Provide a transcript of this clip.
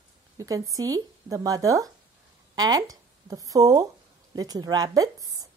You can see the mother and the four little rabbits.